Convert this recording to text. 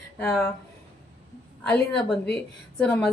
ಅಲ್ಲಿಂದ ಬಂದ್ವಿ. ಸೊ ನಮ್ಮ.